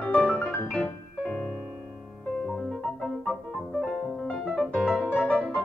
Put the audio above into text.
(no speech)